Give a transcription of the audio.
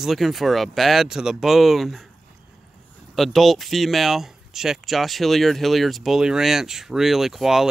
Looking for a bad to the bone adult female, check Josh Hilliard, Hilliard's Bully Ranch. Really quality.